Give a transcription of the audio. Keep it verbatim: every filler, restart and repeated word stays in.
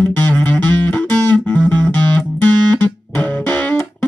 (no speech)